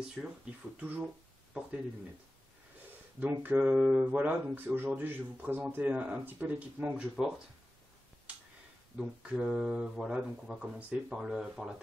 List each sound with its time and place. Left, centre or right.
0.2 s speech: centre
0.7 s speech: right
1.0 s a sound: centre
3.2 s speech: right
8.9 s speech: centre